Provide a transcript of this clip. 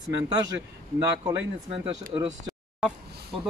Cmentarzy na kolejny cmentarz rozciąga.